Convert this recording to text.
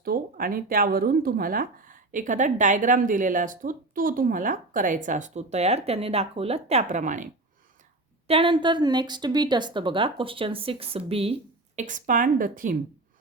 आणि त्यावरून तुम्हाला एखादा डायग्राम दिलेला असतो, तो तुम्हाला करायचा असतो तयार, त्याने दाखवला त्याप्रमाणे. त्यानंतर नेक्स्ट बीट असतं बघा, question 6B, expand the theme.